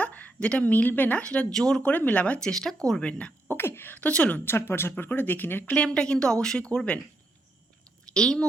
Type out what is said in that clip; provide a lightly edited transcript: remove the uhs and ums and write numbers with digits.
যেটা মিলবে না সেটা জোর করে মেলাবার চেষ্টা করবেন না। ওকে, তো চলুন ঝটপট ঝটপট করে দেখে নিন। ক্লেমটা কিন্তু অবশ্যই করবেন। এই।